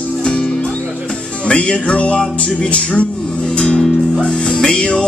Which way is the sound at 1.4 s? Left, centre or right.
Left.